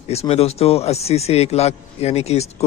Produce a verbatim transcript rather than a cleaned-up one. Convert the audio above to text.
इसमें दोस्तों अस्सी से एक लाख यानी कि इसको।